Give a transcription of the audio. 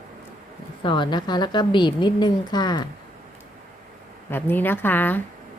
สอดนะคะ แล้วก็บีบนิดนึงค่ะ แบบนี้นะคะ